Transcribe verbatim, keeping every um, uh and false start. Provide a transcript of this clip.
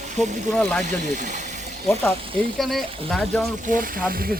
সব দিকে ওনারা লাইট জ্বালিয়েছেন। অর্থাৎ এইখানে লাইট জ্বালানোর পর চারদিকে।